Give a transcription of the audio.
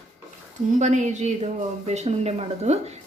ತುಂಬಾ ಈಜಿ ಇದು ಬೇಸನ್ ಉಂಡೆ ಮಾಡೋದು.